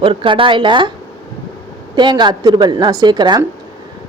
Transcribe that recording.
ஒரு கடாயில் தேங்காய் திருவல் நான் சேர்க்குறேன்.